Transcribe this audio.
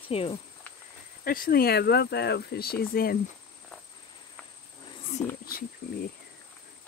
Too. Actually, I love the outfit she's in. Let's see if she can be.